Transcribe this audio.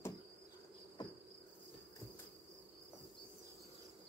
(no speech)